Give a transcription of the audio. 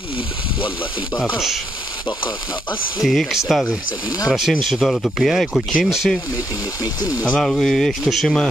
Άτος. Τη X τάδε. Πρασίνισε τώρα το PI, κοκκίνησε. Ανάλογα έχει το σήμα.